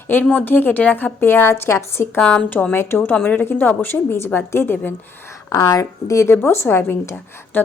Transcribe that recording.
এর মধ্যে কেটে রাখা পেঁয়াজ, ক্যাপসিকাম, টমেটোটা কিন্তু অবশ্যই বীজ বাদ দিয়ে দেবেন। আর দিয়ে দেবো সয়াবিনটা।